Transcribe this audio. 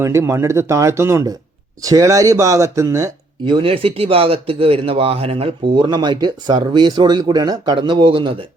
വേണ്ടി മണ്ണെടുത്ത് താഴ്ത്തുന്നുണ്ട്. ചേളാരി ഭാഗത്തുനിന്ന് യൂണിവേഴ്സിറ്റി ഭാഗത്തേക്ക് വരുന്ന വാഹനങ്ങൾ പൂർണ്ണമായിട്ട് സർവീസ് റോഡിൽ കൂടിയാണ് കടന്നു പോകുന്നത്.